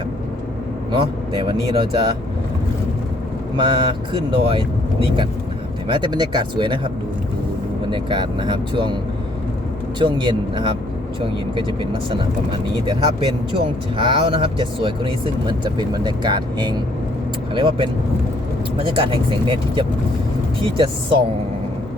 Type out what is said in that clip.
เนาะแต่วันนี้เราจะ มาขึ้นดอยนี้กันนะครับแต่แม้แต่บรรยากาศสวยนะครับ ดูดูดูบรรยากาศนะครับ ช่วงเย็นนะครับ ช่วงเย็นก็จะเป็นลักษณะประมาณนี้ แต่ถ้าเป็นช่วงเช้านะครับ จะสวยกว่านี้ซึ่งมันจะเป็นบรรยากาศแห่ง เขาเรียกว่าเป็น บรรยากาศแห่งแสงแดดที่จะส่อง